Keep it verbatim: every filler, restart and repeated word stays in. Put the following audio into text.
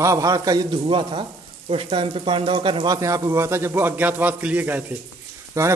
महाभारत का युद्ध हुआ था उस टाइम पे पांडवों का निवास यहाँ पे हुआ था, जब वो अज्ञातवास के लिए गए थे। तो।